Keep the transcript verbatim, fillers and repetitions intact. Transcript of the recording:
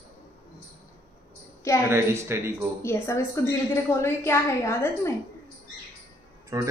क्या है? Ready steady go. Yes, अब इसको धीरे धीरे खोलो। ये क्या है, याद है तुम्हें? छोटे।